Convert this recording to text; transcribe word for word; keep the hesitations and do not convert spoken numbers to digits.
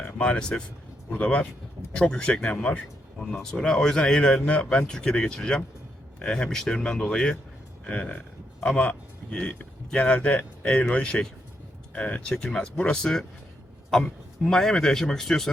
Maalesef burada var. Çok yüksek nem var. Ondan sonra o yüzden Eylül ayını ben Türkiye'de geçireceğim. E, hem işlerimden dolayı. E, ama e, genelde Eylül ayı şey e, çekilmez. Burası Miami'de yaşamak istiyorsanız.